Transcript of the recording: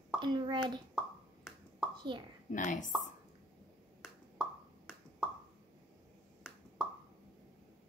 And red here. Nice.